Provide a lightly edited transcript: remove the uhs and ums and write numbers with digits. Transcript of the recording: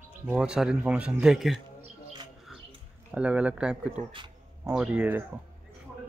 बहुत सारी इन्फॉर्मेशन देके अलग अलग टाइप के तोप। और ये देखो।